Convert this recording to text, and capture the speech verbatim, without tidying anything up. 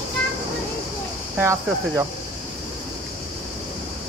হ্যাঁ, আস্তে আস্তে যাও।